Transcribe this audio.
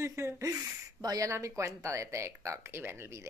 Dije, vayan a mi cuenta de TikTok y vean el video.